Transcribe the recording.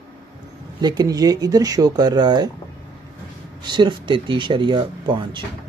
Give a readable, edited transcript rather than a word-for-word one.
लेकिन ये इधर शो कर रहा है सिर्फ 33.5।